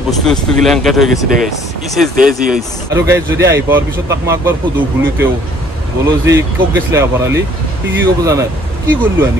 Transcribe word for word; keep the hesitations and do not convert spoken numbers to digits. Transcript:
বস্তু বস্তু গিলা এনেকে থৈ গৈছে দে গাইছ, ই চেচ দে যি গাইছ। আৰু গাইছ, যদি আহি পোৱাৰ পিছত তাক মই একবাৰ সুধো ভুলতেও বোলো যে ক'ত গেছিলে ভৰালি, সি কি ক'ব জানা? কি কৰিলো আনি।